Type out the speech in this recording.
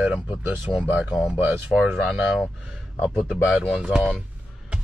And put this one back on. But as far as right now, I'll put the bad ones on.